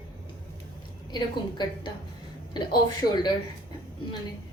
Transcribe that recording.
এরকম কাটটা, মানে অফ শোল্ডার, মানে।